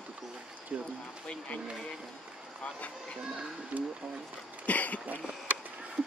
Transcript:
ជឿ ពេញអញទេ ចាំបានយូរអង។